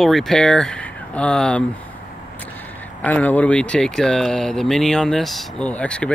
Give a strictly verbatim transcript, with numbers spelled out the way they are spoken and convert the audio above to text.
Repair. Um, I don't know, what do we take, uh, the mini on this little excavator?